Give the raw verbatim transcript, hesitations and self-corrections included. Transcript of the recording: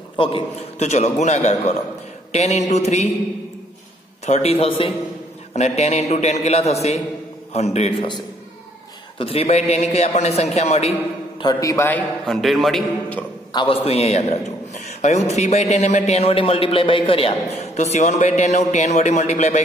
Okay, તો ચલો ગુણાકાર કરો. Ten into three thirty થશે અને ten into ten કેટલા થશે? હંડ્રેડ થશે. તો થ્રી બાય ટેનની કઈ આપણને સંખ્યા મળી? Thirty by hundred મળી. ચલો, આ વસ્તુ અહીંયા યાદ રાખજો. હવે હું three by ten મેં ટેન વડે મલ્ટીપ્લાય બાય કર્યા, તો seven by ten હું ટેન વડે મલ્ટીપ્લાય બાય.